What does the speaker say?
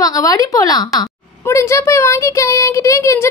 வாங்க வாடி போலாம். முடிஞ்சா போய் வாங்கிக்கங்க, என்கிட்டயும் கெஞ்ச.